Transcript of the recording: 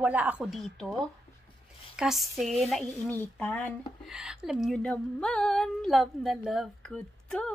Wala ako dito kasi naiinitan. Alam nyo naman, love na love ko to.